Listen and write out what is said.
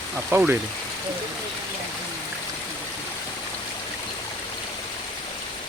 आप्पा कुठे गेले?